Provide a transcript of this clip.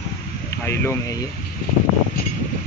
High low में है ये।